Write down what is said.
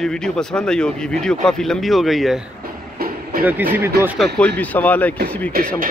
Video पसंद आई होगी। Video काफ़ी लंबी हो गई है। अगर किसी भी दोस्त का कोई भी सवाल है किसी भी किस्म का।